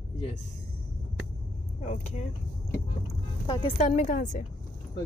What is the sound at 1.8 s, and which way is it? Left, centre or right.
Speech, left.